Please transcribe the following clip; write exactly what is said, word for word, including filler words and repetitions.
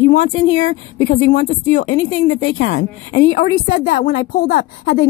He wants in here because he wants to steal anything that they can. And he already said that when I pulled up. Had they